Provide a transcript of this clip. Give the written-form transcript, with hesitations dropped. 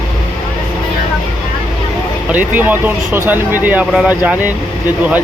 রীতিমতন social media আপনারা জানেন যে।